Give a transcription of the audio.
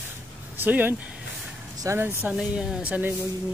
So yun, sana maging